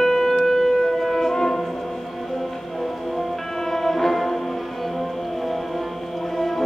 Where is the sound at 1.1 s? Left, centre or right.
Centre.